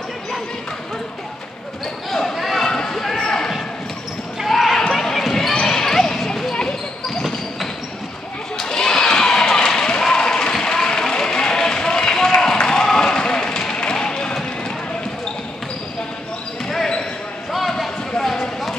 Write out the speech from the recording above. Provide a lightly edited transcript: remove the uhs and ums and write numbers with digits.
Drive that to the basket. Don't